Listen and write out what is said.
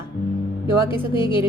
여호와께서 그에게.